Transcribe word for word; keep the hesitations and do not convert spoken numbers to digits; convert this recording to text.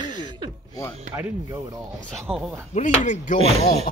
What? I didn't go at all, so. What do you didn't go at all?